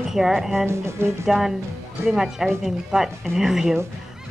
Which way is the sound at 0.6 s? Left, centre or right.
Right.